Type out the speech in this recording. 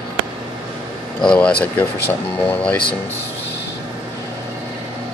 Otherwise, I'd go for something more licensed.